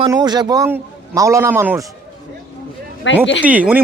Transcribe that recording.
মানুষ এবং মাওলানা মানুষ, মুফতি উনি।